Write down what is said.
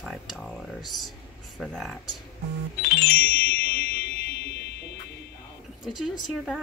$5 for that. Did you just hear that?